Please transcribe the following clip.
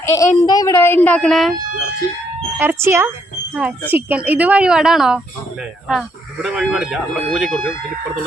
എന്താ ഇവിടെ ഉണ്ടാക്കണേ? ഇറച്ചിയാ? ആ, ചിക്കൻ. ഇത് വഴിപാടാണോ? ആ. ഇവിടെ വഴിപാടില്ല, അവിടെ പൂജയ്ക്ക് കൊടുക്കും. ഇതിലിപ്പുറത്തുള്ള.